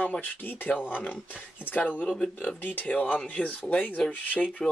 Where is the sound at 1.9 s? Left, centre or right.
Left.